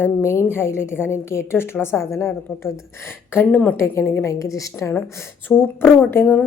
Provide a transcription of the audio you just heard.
Main highlight. കാരണം എനിക്ക് ഏറ്റവും ഇഷ്ടമുള്ള സാധനമായിരുന്നു കേട്ടോ ഇത്. കണ്ണും മുട്ടയൊക്കെ എനിക്ക് ഭയങ്കര ഇഷ്ടമാണ്. സൂപ്പർ മുട്ടയെന്ന് പറഞ്ഞാൽ.